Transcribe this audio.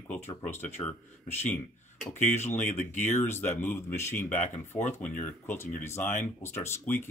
Quilter ProStitcher machine. Occasionally, the gears that move the machine back and forth when you're quilting your design will start squeaking.